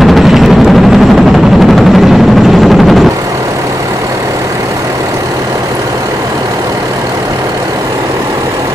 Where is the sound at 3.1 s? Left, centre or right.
Right.